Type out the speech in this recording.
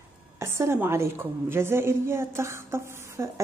السلام عليكم. جزائرية تخطف.